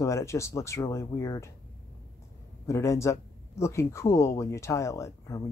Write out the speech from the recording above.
So that it just looks really weird. But it ends up looking cool when you tile it, or when